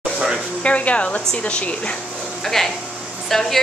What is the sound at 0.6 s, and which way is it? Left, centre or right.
Speech, left.